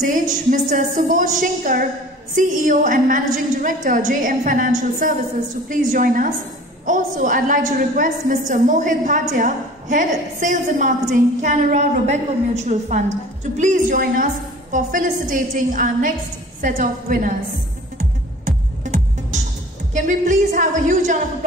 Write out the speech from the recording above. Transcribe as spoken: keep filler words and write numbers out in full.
Stage, Mister Subodh Shinkar, C E O and Managing Director, J M Financial Services, to please join us. Also, I'd like to request Mister Mohit Bhatia, Head Sales and Marketing, Canara Robeco Mutual Fund, to please join us for felicitating our next set of winners. Can we please have a huge round of applause?